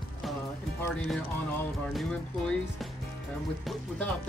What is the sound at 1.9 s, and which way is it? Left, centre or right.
Speech, centre.